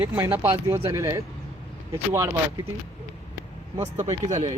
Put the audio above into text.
1 महिना 5 दिवस झालेले आहेत. याची वाढ बघा किती मस्तपैकी झाली आहे.